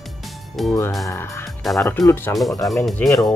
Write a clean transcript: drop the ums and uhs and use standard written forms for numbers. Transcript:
Wah, kita taruh dulu di samping Ultraman Zero.